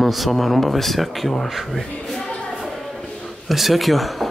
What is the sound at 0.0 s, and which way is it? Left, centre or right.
Speech, centre.